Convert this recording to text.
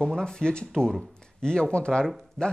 Como na Fiat Toro. E ao contrário da